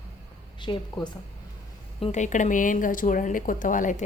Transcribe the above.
Shape కోసం. ఇంకా ఇక్కడ మెయిన్గా చూడండి, కొత్త వాళ్ళైతే.